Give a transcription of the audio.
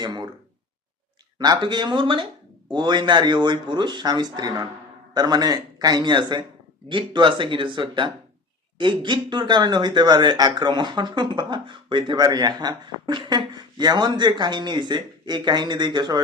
মোর। নাটকীয় মোড় মানে ওই নারী ওই পুরুষ স্বামী স্ত্রী নন, তার মানে কাহিনী আছে, গিট্টু আছে কিছু একটা। এই গিট্টুর কারণে হইতে পারে আক্রমণ বা হইতে পারে এমন যে কাহিনী হইছে, এই কাহিনী দেখে সবাই।